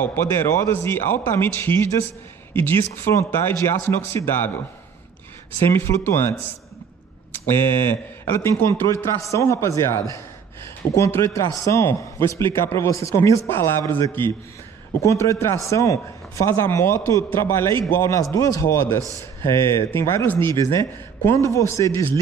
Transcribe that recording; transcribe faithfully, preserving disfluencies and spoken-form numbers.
Poderosas e altamente rígidas e discos frontais de aço inoxidável, semiflutuantes. É, ela tem controle de tração, rapaziada. O controle de tração, vou explicar para vocês com minhas palavras aqui. O controle de tração faz a moto trabalhar igual nas duas rodas. É, tem vários níveis, né? Quando você desliga